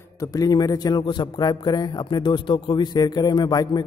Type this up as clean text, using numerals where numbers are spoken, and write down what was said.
तो प्लीज़ मेरे चैनल को सब्सक्राइब करें, अपने दोस्तों को भी शेयर करें। मैं बाइक में।